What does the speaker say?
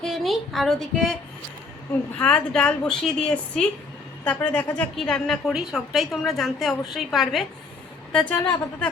খেয়ে নিই, আর ওদিকে ভাত ডাল বসিয়ে দিয়ে এসেছি। তারপরে দেখা যাক কী রান্না করি, সবটাই তোমরা জানতে অবশ্যই পারবে। তা চলো আপাতত।